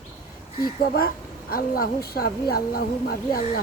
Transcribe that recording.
কি কবা? আল্লাহু সাফি, আল্লাহু মাফি, আল্লাহ।